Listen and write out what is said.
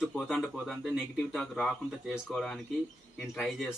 పోతాంటే పోతాంటే negative talk రాకుండా చేసుకోవడానికి నేను ట్రై చేస్తాను.